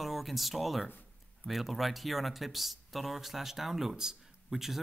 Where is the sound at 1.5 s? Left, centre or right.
Centre.